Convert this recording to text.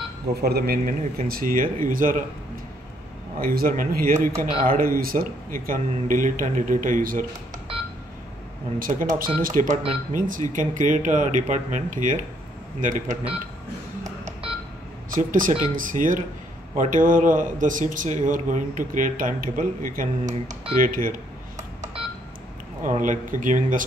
Go for the main menu. You can see here user menu. Here you can add a user, you can delete and edit a user. And second option is department, means you can create a department here in the department. Shift settings, here whatever the shifts you are going to create timetable, you can create here, or like giving the